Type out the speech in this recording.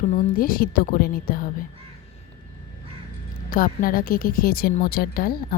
নুন দিয়ে সিদ্ধ করে নিতে হবে। তো আপনারা কে কে খেয়েছেন মোচার ডাল?